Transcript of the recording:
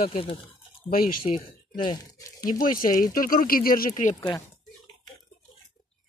Как этот, боишься их. Да. Не бойся, и только руки держи крепко.